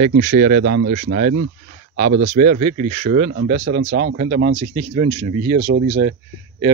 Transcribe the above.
Heckenschere dann schneiden. Aber das wäre wirklich schön. Einen besseren Zaun könnte man sich nicht wünschen, wie hier so diese.